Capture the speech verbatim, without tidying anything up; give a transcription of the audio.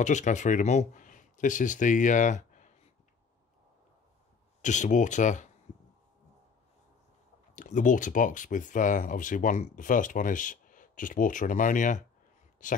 I'll just go through them all. This is the uh, just the water, the water box with uh, obviously one. The first one is just water and ammonia.